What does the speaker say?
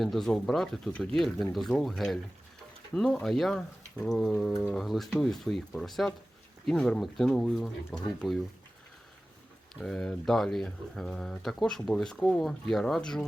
Альбендазол брати, то тоді альбендазол гель. Ну, а я глистую своїх поросят івермектиновою групою. Далі, також обов'язково я раджу.